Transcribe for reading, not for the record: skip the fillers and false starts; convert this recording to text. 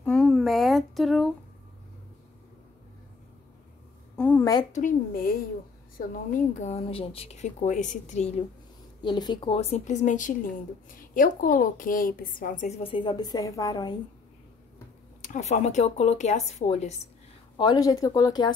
1,5 metro, se eu não me engano, gente, que ficou esse trilho. E ele ficou simplesmente lindo. Eu coloquei, pessoal, não sei se vocês observaram aí, a forma que eu coloquei as folhas. Olha o jeito que eu coloquei as